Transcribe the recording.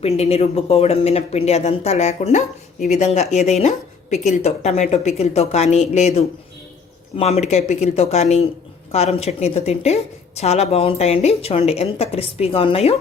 పిండిని రుబ్బుకోవడం, మినప్పిండి అదంతా లేకుండా ఈ విధంగా ఏదైనా పికిల్తో, టమాటో పికిల్తో కానీ లేదు మామిడికాయ పికిల్తో కానీ కారం చట్నీతో తింటే చాలా బాగుంటాయండి. చూడండి ఎంత క్రిస్పీగా ఉన్నాయో.